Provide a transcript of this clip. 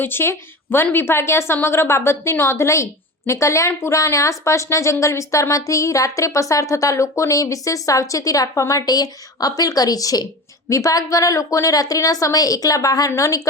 છે. વન વિભાગે આ સમગ્ર બાબતની નોંધ લઈ ને કલ્યાણપુરા અને આસપાસના જંગલ વિસ્તારમાંથી રાત્રે પસાર થતા લોકોને વિશેષ સાવચેતી રાખવા માટે અપીલ કરી છે. વિભાગ દ્વારા લોકોને રાત્રિના સમયે એકલા બહાર ન નીકળવા.